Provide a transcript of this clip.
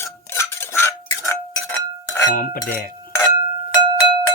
หอมปลาแดก